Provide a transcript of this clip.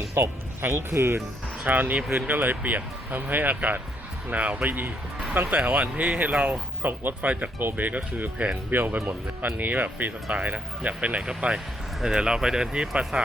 ตกทั้งคืน เช้านี้พื้นก็เลยเปียกทำให้อากาศหนาวไปอีก ตั้งแต่วันที่เราตกรถไฟจากโกเบก็คือแผนเบี้ยวไปหมดเลย ตอนนี้แบบฟรีสไตล์นะ อยากไปไหนก็ไปแต่เดี๋ยวเราไปเดินที่ปราสาท